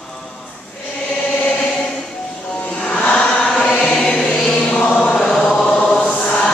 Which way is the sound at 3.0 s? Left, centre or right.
Left.